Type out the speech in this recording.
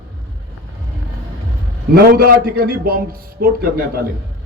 9-10 ठिकाणी बॉम्बस्फोट करण्यात आले.